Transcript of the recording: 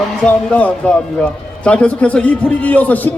감사합니다. 감사합니다. 자, 계속해서 이 분위기 이어서.